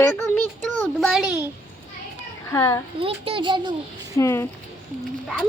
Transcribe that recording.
মিতু বাড়ি। হ্যাঁ। মিতু জাদু। হুম। আমি।